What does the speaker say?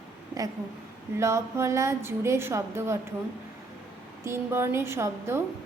দেখো, ল ফলা জুড়ে শব্দ গঠন, তিন বর্ণের শব্দ।